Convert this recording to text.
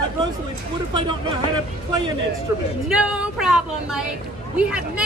But Rosalie, what if I don't know how to play an instrument? No problem, Mike. We have many.